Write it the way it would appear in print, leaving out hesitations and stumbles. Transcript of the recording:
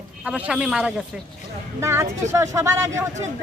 আমার স্বামী মারা গেছে। না, আজকে সবার আগে হচ্ছে।